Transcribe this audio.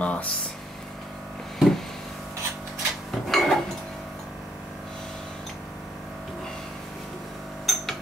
ます。